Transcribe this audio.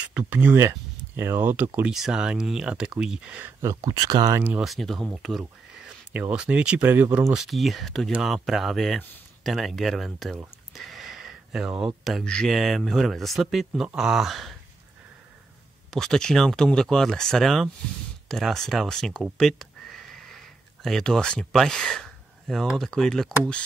Stupňuje, jo, to kolísání a takový kuckání vlastně toho motoru. Jo, s největší pravděpodobností to dělá právě ten EGR ventil. Jo, takže my ho jdeme zaslepit, no a postačí nám k tomu takováhle sada, která se dá vlastně koupit. A je to vlastně plech, jo, takovýhle kus.